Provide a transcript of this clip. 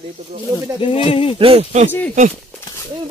Dito bro.